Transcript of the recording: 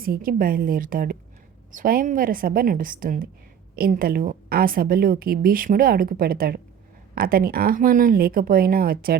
బయలుదేరుతాడు. స్వయంవర సభ నడుస్తుంది. ఇంతలో ఆ సభలోకి భీష్ముడు అడుగు పెడతాడు. అతని ఆహ్వానం లేకపోయినా వచ్చాడు.